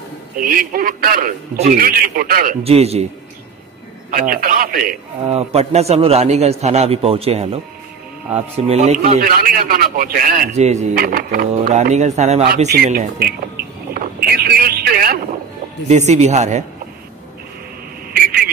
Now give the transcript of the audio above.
Reporter जी। News reporter. जी जी। अच्छा, कहाँ से? पटना से हम लोग रानीगंज थाना अभी पहुंचे हैं लोग आपसे मिलने के लिए। रानीगंज थाना पहुंचे हैं? जी जी, तो रानीगंज थाना में आप ही से मिलने आए थे। किस न्यूज से हैं? देसी बिहार है। देसी।